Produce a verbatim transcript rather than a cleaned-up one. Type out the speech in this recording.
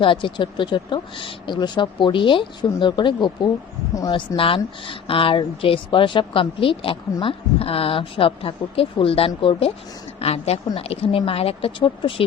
আছে ছোট্ট ছোট্ট, এগুলো সব পরিয়ে সুন্দর করে গোপু স্নান আর ড্রেস পরা সব কমপ্লিট। এখন মা সব ঠাকুরকে ফুলদান করবে। আর দেখো না, এখানে মায়ের একটা ছোট্ট শিব।